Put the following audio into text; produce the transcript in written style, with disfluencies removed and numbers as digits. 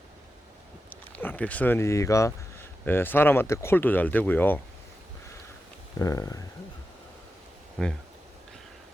백선이가 사람한테 콜도 잘 되고요. 예. 네.